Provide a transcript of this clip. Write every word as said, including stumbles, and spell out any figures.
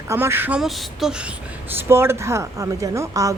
আমার সমস্ত স্পর্ধা আমি যেন।